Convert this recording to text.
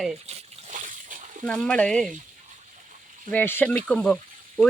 നമ്മൾ വിഷമിക്കുമ്പോൾ.